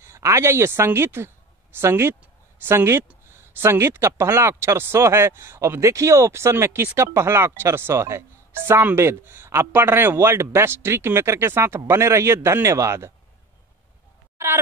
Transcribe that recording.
आ जाइए संगीत, संगीत, संगीत, संगीत का पहला अक्षर स है। अब देखिए ऑप्शन में किसका पहला अक्षर स है, सामवेद। आप पढ़ रहे हैं world best trick maker के साथ, बने रहिए, धन्यवाद।